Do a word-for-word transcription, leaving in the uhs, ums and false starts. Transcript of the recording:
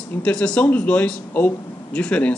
interseção dos dois ou diferença.